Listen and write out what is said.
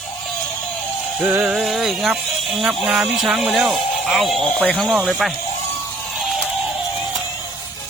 เฮ้ยงับงับงาพี่ช้างไปแล้ว เอาออกไปข้างนอกเลยไป